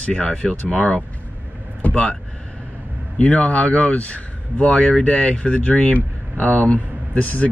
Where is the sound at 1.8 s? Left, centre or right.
Left.